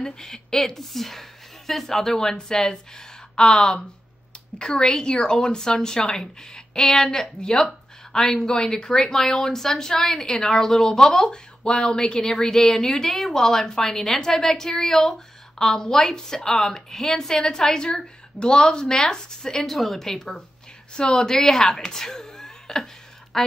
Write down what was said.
It's this other one says, create your own sunshine. And yep, I'm going to create my own sunshine in our little bubble while making every day a new day, while I'm finding antibacterial wipes, hand sanitizer, gloves, masks, and toilet paper. So there you have it.